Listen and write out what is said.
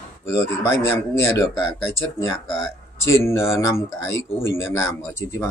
Vừa rồi thì các bác anh em cũng nghe được cái chất nhạc trên 5 cái cấu hình mà em làm ở trên chiếc.